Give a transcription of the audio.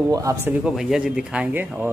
वो आप सभी को भैया जी दिखाएंगे। और।